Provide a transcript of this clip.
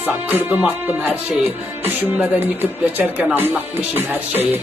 Kırdım attım her şeyi. Düşünmeden yıkıp geçerken anlatmışım her şeyi.